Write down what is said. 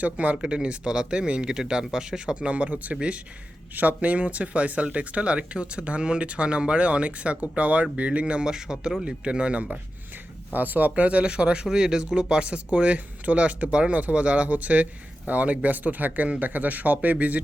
চক মার্কেটের নিচতলাতে, মেইন গেটের ডান পাশে। শপ নাম্বার হচ্ছে 20, শপ নেম হচ্ছে ফয়সাল টেক্সটাইল। আরেকটি হচ্ছে ধানমন্ডি 6 নাম্বারে অনেক সাকুব tower, building number 17, লিফটের 9 নাম্বার। সো আপনারা চাইলে সরাসরি এই ড্রেসগুলো পারচেস করে চলে আসতে পারেন, অথবা যারা হচ্ছে অনেক ব্যস্ত থাকেন, দেখা যায় শপে ভিজিট।